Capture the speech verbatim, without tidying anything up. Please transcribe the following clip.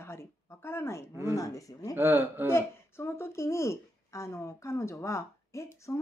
はりわからないものなんですよね。うんうん、でその時にあの彼女はえその